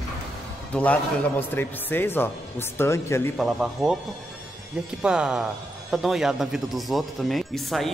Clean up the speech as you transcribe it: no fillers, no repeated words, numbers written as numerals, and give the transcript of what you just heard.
Do lado que eu já mostrei pra vocês, ó, os tanques ali pra lavar roupa. E aqui pra dar uma olhada na vida dos outros também. E saí.